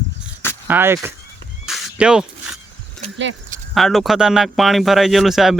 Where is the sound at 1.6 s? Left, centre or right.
Centre.